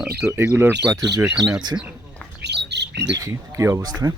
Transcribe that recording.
তো এগুলোর প্রাচুর্য এখানে আছে। দেখি কি অবস্থা।